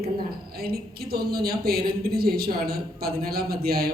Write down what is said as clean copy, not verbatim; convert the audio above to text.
എനിക്ക് തോന്നുന്നു ഞാൻ പേരൻപിന് ശേഷമാണ് 14-ാം അധ്യായം.